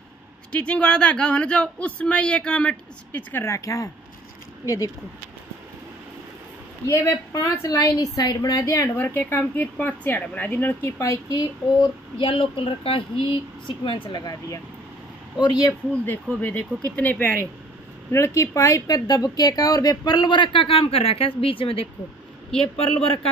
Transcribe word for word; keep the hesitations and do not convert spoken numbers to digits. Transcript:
Stitching वाला धागा हो ना जो, उसमें ये काम स्टिच कर रखा है। ये देखो, ये वे पांच लाइन इस साइड बना दी हैंडवर्क के काम की, पांच साइड बना दी नलकी पाई की, और येलो कलर का ही सीक्वेंस लगा दिया। और ये फूल देखो वे, देखो कितने प्यारे नलकी पाइप के दबके का, और वे पर्ल वर्क का काम कर रखा है बीच में। देखो ये पर्ल वर्क का।